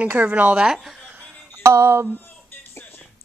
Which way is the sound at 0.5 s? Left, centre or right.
Centre.